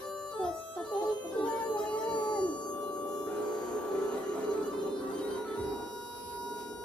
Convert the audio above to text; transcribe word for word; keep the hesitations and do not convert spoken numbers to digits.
Wygrałam!